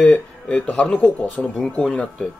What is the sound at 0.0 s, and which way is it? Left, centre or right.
Speech, centre.